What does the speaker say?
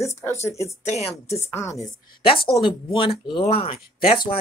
This person is damn dishonest. That's all in one line. That's why.